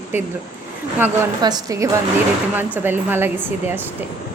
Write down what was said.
ಇಟ್ಟಿದ್ರು. ಮಗುವನ್ನು ಫಸ್ಟಿಗೆ ಬಂದು ಈ ರೀತಿ ಮಂಚದಲ್ಲಿ ಮಲಗಿಸಿದೆ ಅಷ್ಟೇ.